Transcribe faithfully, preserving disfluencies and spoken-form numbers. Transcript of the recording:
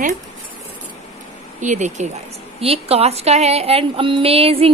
ये देखिए गाइस, ये कांच का है एंड अमेजिंग।